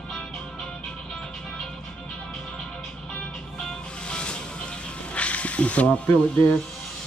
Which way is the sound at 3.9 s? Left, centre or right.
Left.